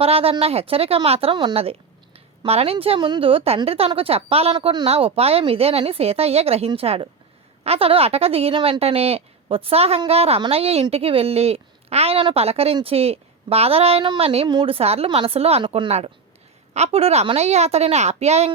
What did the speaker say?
చెప్పరాదన్న హెచ్చరిక మాత్రం ఉన్నది. మరణించే ముందు తండ్రి తనకు చెప్పాలనుకున్న ఉపాయం ఇదేనని సీతయ్య గ్రహించాడు. అతడు అటక దిగిన వెంటనే ఉత్సాహంగా రమణయ్య ఇంటికి వెళ్ళి ఆయనను పలకరించి బాదరాయణమ్మని 3 సార్లు మనసులో అనుకున్నాడు. అప్పుడు రమణయ్య అతడిని ఆప్యాయంగా